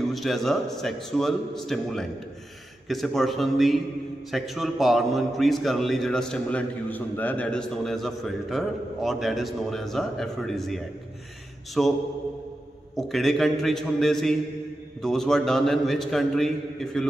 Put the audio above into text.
Used as a sexual stimulant. کسے پرسن دی سیکشوئل پاور نوں انکریز کرن لئی جیہڑا سٹیمولینٹ یوز ہوندا ہے، that is known as a philter or that is known as a aphrodisiac. So اوہ کیہڑے کنٹری چ ہوندے سی؟ Those were done in which country? If you